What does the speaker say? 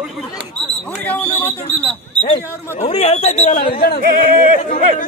ಅವ್ರಿಗೆ ಹೇಳ್ತಾ ಇದ್ದೀರಲ್ಲ.